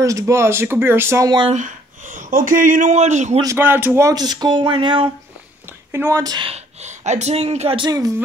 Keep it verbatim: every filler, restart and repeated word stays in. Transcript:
Where's the bus? It could be here somewhere. Okay, you know what? We're just gonna have to walk to school right now. You know what? I think, I think.